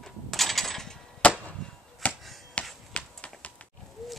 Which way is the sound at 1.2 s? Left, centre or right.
Centre.